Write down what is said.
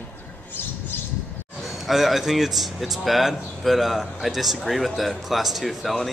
I think it's bad, but I disagree with the Class 2 felony.